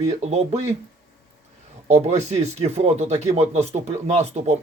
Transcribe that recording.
Лоби об російський фронт таким от наступом.